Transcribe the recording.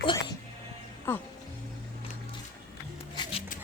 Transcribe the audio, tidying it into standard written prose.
โอ๊ย อ้าว